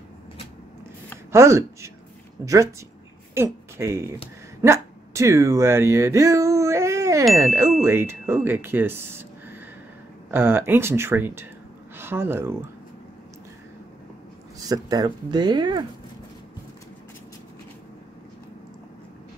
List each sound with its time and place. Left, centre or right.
1.3 s speech: centre
14.6 s speech: centre